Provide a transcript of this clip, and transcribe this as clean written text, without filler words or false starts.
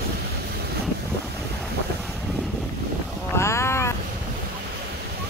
Wow.